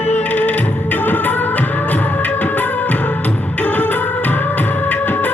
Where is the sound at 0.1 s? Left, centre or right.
Left.